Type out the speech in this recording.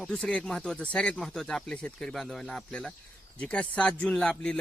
दुसरं एक महत्त्वाचं, सगळ्यात महत्त्वाचं आपल्या शेतकरी बांधवांना, आपल्याला जी काय 7 जूनला आपली.